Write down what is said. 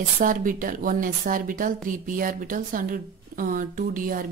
S orbital, 1 s orbital, 3 p orbitals and 2 d.